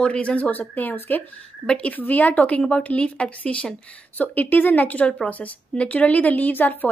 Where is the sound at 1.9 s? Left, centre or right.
Left.